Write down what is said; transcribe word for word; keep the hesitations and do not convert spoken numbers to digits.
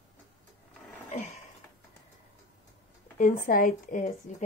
Inside is, you can